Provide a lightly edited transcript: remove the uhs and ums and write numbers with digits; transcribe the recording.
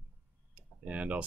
And I'll